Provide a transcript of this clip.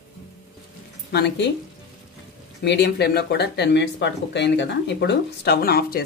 మనకి మీడియం ఫ్లేమ్లో కూడా 10 మినిట్స్ పాటు కుక్ అయింది కదా. ఇప్పుడు స్టవ్ను ఆఫ్.